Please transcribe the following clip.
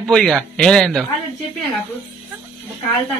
ఇక ఏదైందో చెప్పిన కాపు. కాలుతా.